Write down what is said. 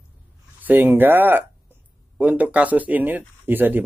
Sehingga untuk kasus ini bisa